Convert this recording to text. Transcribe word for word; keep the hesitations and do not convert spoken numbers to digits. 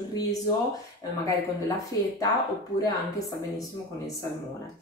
Riso, eh, magari con della feta, oppure anche sta benissimo con il salmone.